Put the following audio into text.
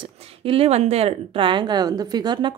ಇಲ್ಲಿ ಒಂದು ಟ್ರಯಾಂಗಲ್ ಒಂದು ಫಿಗರ್ನ.